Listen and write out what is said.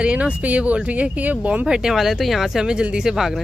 रही है ना, उस पर ये बोल रही है कि ये बॉम्ब फटने वाला है तो यहाँ से हमें जल्दी से भागना।